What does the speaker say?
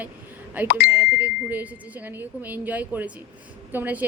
আর একটু মেলা থেকে ঘুরে এসেছি, সেখানে গিয়ে খুব এনজয় করেছি। তোমরা।